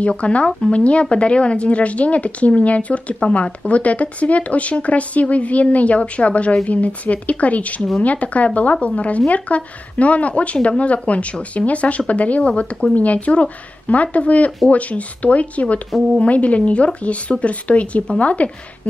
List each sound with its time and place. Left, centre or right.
0.2 s speech: left